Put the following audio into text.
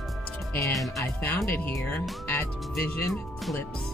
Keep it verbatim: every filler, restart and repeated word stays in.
And I found it here at Vision Clips.